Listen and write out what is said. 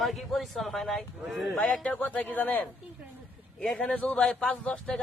আমার কি পরিশ্রম হয় নাই ভাই? একটা কথা কি জানেন, এখানে যদি ভাই 5-10 টাকা।